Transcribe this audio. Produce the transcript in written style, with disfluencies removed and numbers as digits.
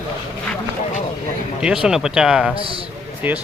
1350.